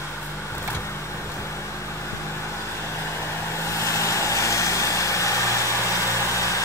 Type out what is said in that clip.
(no speech)